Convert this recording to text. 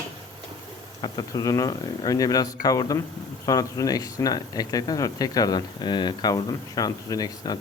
Hatta tuzunu önce biraz kavurdum. Sonra tuzunu ekşisini ekledikten sonra tekrardan kavurdum. Şu an tuzun ekşisini.